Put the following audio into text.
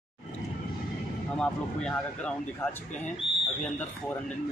हम आप लोग को यहाँ का ग्राउंड दिखा चुके हैं। अभी अंदर 400।